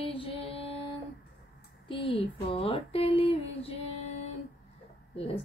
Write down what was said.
T for television. Let's